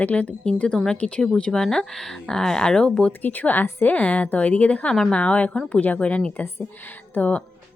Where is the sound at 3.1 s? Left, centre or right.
Left.